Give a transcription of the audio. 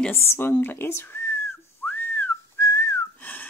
Just swung like this.